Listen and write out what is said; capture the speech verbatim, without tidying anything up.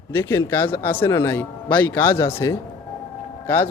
দেখেন কাজ আছে না নাই। ভাই কাজ আছে, কাজ।